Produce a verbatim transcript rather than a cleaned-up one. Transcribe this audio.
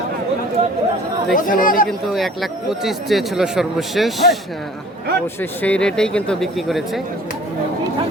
দেখছেন, উনি কিন্তু এক লাখ পঁচিশ চেয়েছিল সর্বশেষ, আহ, অবশ্যই সেই রেটেই কিন্তু বিক্রি করেছে।